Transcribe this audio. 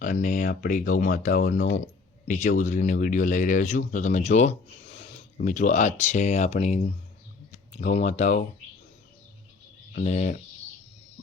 અને આપણી ગૌ માતાઓનો નીચે ઉતરીને વિડીયો લઈ રહ્યો છું. તો તમે જુઓ મિત્રો, આ જ છે આપણી ગૌ માતાઓ અને.